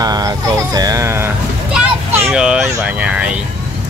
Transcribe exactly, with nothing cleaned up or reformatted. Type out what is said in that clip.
À, cô sẽ nghỉ ngơi vài ngày.